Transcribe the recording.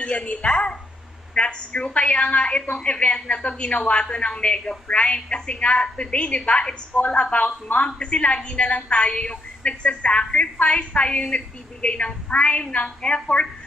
Nila. That's true. Kaya nga itong event na to, ginawa to ng Mega Prime. Kasi nga today, di ba, it's all about mom. Kasi lagi na lang tayo yung nagsasacrifice, tayo yung nagbibigay ng time, ng effort.